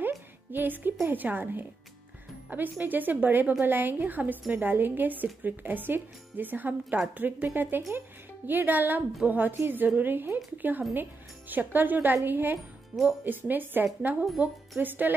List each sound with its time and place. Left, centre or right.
0.0 s music: right
1.0 s a woman's voice: right
14.4 s a woman's voice: right